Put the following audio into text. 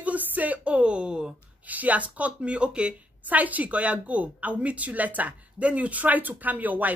Even say, oh, she has caught me, okay, side chick, oya go, I'll meet you later. Then you try to calm your wife.